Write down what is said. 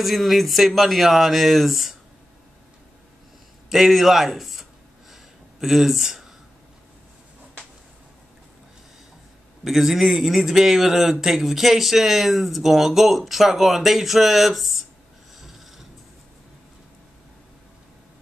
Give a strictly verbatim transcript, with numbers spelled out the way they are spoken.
You need to save money on is daily life, because because you need you need to be able to take vacations, go on go try go on day trips.